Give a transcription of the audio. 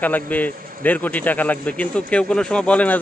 লাগবে, 1.5 কোটি টাকা লাগবে, কিন্তু কেউ কোনো সময় বলে না।